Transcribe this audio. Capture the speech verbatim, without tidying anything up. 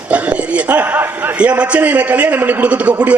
ஆ, என் மச்சனை என்ன கல்யாணம் பண்ணி கொடுக்கறதுக்கு கூடி.